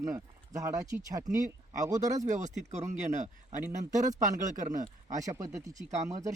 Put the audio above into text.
झाडाची छाटणी अगोदरच व्यवस्थित करून घेणं आणि नंतरच पानगळ करणं, अशा पद्धतीची कामं जर.